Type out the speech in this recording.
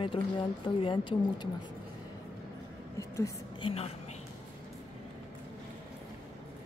Metros de alto y de ancho mucho más. Esto es enorme.